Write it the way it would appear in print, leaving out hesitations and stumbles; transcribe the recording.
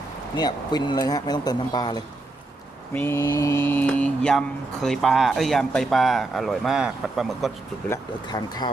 เนี่ยฟินเลยฮะไม่ต้องเติมน้ำปลาเลย มี ยำเคยปลาเอ้ยยำไตปลาอร่อยมากผัดปลาหมึกก็สุดไปแล้วเดี๋ยวทานข้าว